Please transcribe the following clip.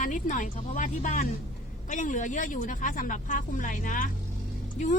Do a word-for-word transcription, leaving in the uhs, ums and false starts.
นิดหน่อยค่ะเพราะว่าที่บ้านก็ยังเหลือเยอะอยู่นะคะสำหรับผ้าคลุมไหล่นะ อยู่